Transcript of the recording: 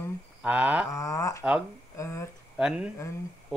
A, A, G, N, N,